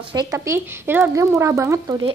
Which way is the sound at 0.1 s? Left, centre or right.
Centre.